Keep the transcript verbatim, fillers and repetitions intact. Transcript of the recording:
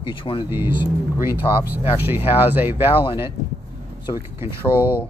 Each one of these Greenops actually has a valve in it, so we can control.